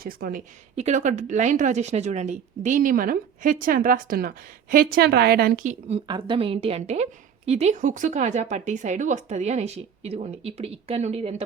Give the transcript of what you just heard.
చేసుకోండి. ఇక్కడ ఒక లైన్ డ్రా చేసిన చూడండి, దీన్ని మనం హెచ్ అని రాస్తున్నా. హెచ్ అని రాయడానికి అర్థం ఏంటి అంటే ఇది హుక్స్ కాజా పట్టీ సైడ్ వస్తుంది అనేసి. ఇదిగోండి, ఇప్పుడు ఇక్కడ నుండి ఇది ఎంత